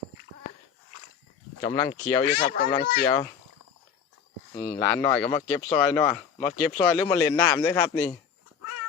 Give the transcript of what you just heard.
กำลังเขียวอยู่ครับกำลังเขียว หลานหน่อยก็มาเก็บซอยเนาะมาเก็บซอยหรือมาเล่นน้ำด้วยครับนี่